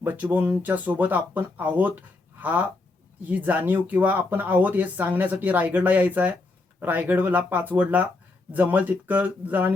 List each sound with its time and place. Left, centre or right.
0.0 s speech: right